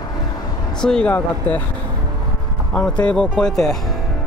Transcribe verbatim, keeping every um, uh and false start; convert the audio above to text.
水位が上がって、あの堤防を越えて。